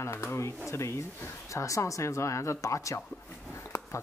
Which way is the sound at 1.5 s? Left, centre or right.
Left.